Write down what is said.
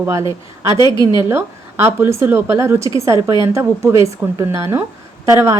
అదే గిన్నెలో ఆ పులుసు లోపల రుచికి సరిపోయేంత ఉప్పు వేసుకుంటున్నాను. తర్వాత.